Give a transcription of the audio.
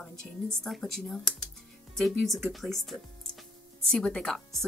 And change and stuff, but you know, debut's a good place to see what they got. So.